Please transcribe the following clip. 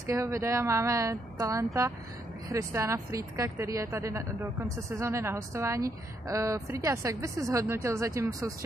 Videa máme talenta Christiana Frýdka, který je tady do konce sezóny na hostování. Frýďas, jak by si zhodnotil zatím soustředění?